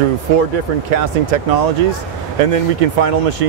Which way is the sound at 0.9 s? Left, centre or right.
Right.